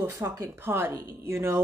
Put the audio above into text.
A fucking party, you know?